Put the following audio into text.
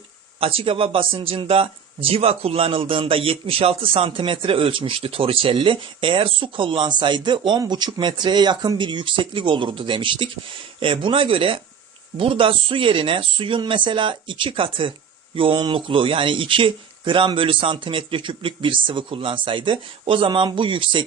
Açık hava basıncında civa kullanıldığında 76 santimetre ölçmüştü Torricelli. Eğer su kullansaydı 10,5 metreye yakın bir yükseklik olurdu demiştik. Buna göre burada su yerine suyun mesela iki katı yoğunluklu, yani 2 gram bölü santimetre küplük bir sıvı kullansaydı o zaman bu yüksek